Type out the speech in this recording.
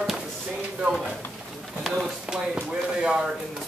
The same building, and they'll explain where they are in this.